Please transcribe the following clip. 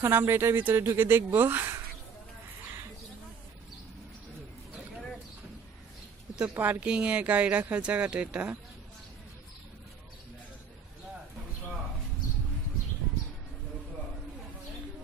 এখন আমরা এটার ভিতরে ঢুকে দেখব। তো পার্কিং এ গাড়ি রাখার জায়গাটা এটা।